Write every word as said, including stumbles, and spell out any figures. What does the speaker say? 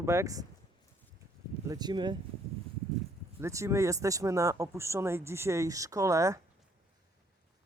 Urbex. Lecimy. Lecimy, jesteśmy na opuszczonej dzisiaj szkole.